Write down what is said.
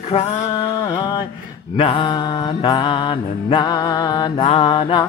Cry. Na, na, na, na, na, na.